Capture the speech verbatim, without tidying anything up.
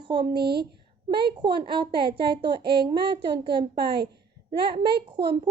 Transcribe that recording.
คมนี้ ไม่ควรเอาแต่ใจตัวเองมากจนเกินไป และไม่ควร